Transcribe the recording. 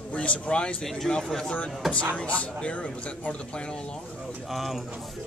Were you surprised that you went out for a third series there? Or was that part of the plan all along?